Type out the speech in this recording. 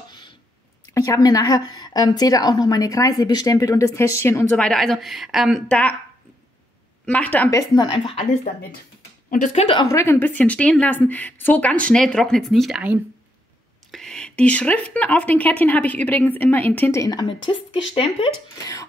Ich habe mir nachher Zeder auch noch meine Kreise bestempelt und das Täschchen und so weiter. Also da macht er am besten dann einfach alles damit. Und das könnt ihr auch ruhig ein bisschen stehen lassen. So ganz schnell trocknet es nicht ein. Die Schriften auf den Kärtchen habe ich übrigens immer in Tinte in Amethyst gestempelt.